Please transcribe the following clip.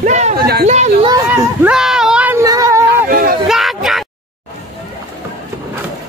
ले ले ले ले।